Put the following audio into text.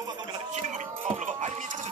너무 아까운 영화들 히든무비 파워블로거 알림이 찾아준.